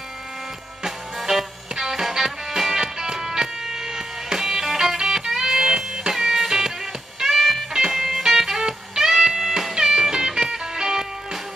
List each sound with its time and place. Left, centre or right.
1.3 s music: centre
7.7 s music: centre
8.1 s music: centre
9.8 s music: right